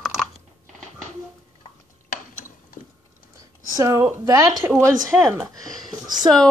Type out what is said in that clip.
So that was him. So.